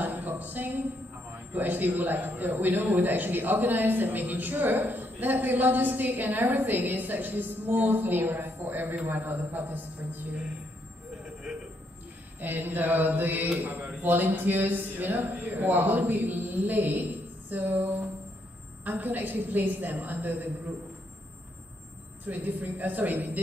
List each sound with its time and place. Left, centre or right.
0.0 s music: right
1.5 s a man's voice: right
12.4 s a man's voice: right
22.2 s a man's voice: right